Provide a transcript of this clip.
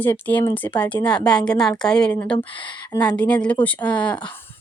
ജപ്തിയെ മുനിസിപ്പാലിറ്റിയിൽ നിന്ന് ബാങ്കിൽ നിന്ന് ആൾക്കാർ വരുന്നതും നന്ദിനി അതിൽ.